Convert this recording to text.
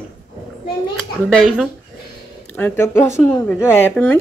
Um beijo. Até o próximo vídeo. É, pimentinha.